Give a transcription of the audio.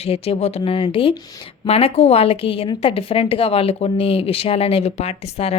Share చేయబోతున్నానండి. మనకు వాళ్ళకి ఎంత డిఫరెంట్గా వాళ్ళు కొన్ని విషయాలు అనేవి పాటిస్తారు.